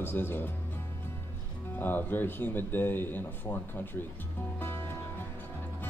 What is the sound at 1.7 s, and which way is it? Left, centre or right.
Speech, left.